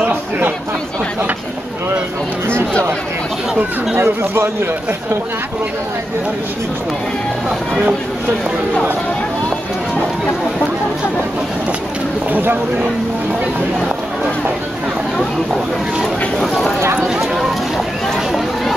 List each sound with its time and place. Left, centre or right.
4.0 s speech: right
12.3 s speech: right
16.0 s speech: centre